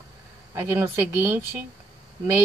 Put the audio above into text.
Aqui no seguinte, meio.